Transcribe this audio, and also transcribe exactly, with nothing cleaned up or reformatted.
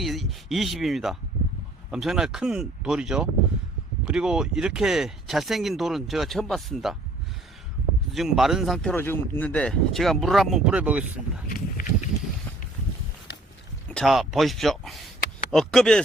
이십입니다. 엄청나게 큰 돌이죠. 그리고 이렇게 잘생긴 돌은 제가 처음 봤습니다. 지금 마른 상태로 지금 있는데 제가 물을 한번 뿌려 보겠습니다. 자, 보십시오. 억급의.